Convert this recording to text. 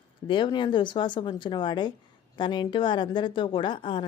దేవుని యందు విశ్వాసం ఉంచిన వాడై తన ఇంటి వారందరితో కూడా.